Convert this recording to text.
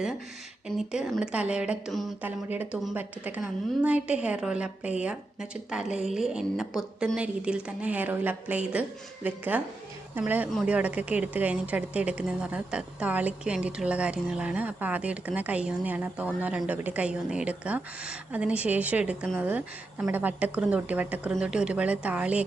എന്നിട്ട് നമ്മുടെ തലമുടിയുടെ തുമ്പറ്റത്തൊക്കെ നന്നായിട്ട് hair oil apply ചെയ്യുക. എന്ന് വെച്ചാൽ തലയിൽ എണ്ണ പൊത്തുന്ന രീതിയിൽ തന്നെ hair oil apply ചെയ്ത് വെക്കുക. നമ്മൾ മുടി ഉടക്കൊക്കെ എടുത്ത് കഴിഞ്ഞിട്ട് അടുത്ത് എടുക്കുന്നതെന്ന് പറഞ്ഞാൽ താളിക്ക് വേണ്ടിയിട്ടുള്ള കാര്യങ്ങളാണ്. അപ്പോൾ ആദ്യം എടുക്കുന്ന കയ്യൂന്നിയാണ്. അപ്പോൾ ഒന്നോ രണ്ടോ പിടി കയ്യൂന്നി എടുക്കുക. അതിന് ശേഷം എടുക്കുന്നത് നമ്മുടെ വട്ടക്കുറുന്തോട്ടി. വട്ടക്കുറുന്തോട്ടി ഒരുപാട് താളിയൊക്കെ.